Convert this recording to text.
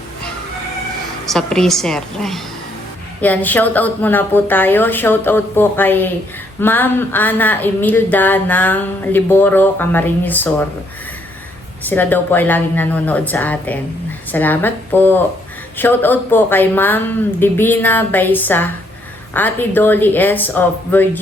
Sa freezer. Yan, shout out muna po tayo. Shout out po kay Ma'am Ana Emilda ng Liboro, Camarines Sur. Sila daw po ay laging nanonood sa atin. Salamat po. Shout out po kay Ma'am Divina Baisa, Ate Dolly S. of Virginia.